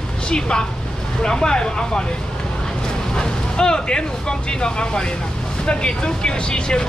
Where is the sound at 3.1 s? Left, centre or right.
Left.